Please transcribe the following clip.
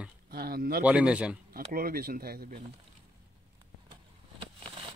હા, નર પોલિનેશન. હા, ક્લોરોબેશન થાય છે બેન.